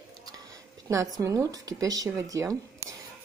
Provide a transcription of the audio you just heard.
15 минут в кипящей воде.